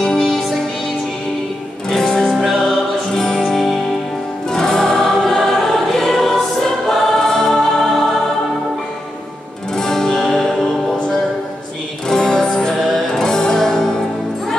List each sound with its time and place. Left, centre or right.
0.0 s music: centre
1.9 s music: centre
3.4 s music: centre
4.5 s music: centre
9.8 s music: centre
12.1 s music: centre